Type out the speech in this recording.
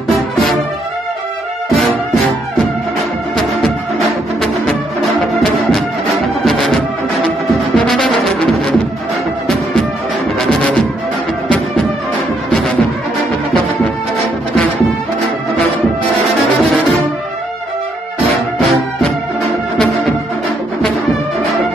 (no speech)